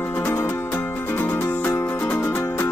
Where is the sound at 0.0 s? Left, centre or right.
Left.